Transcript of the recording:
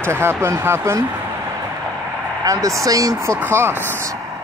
To happen, happen. And the same for costs.